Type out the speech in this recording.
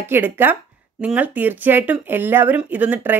എടുക്കാം. നിങ്ങൾ തീർച്ചയായിട്ടും എല്ലാവരും ഇതൊന്ന് ട്രൈ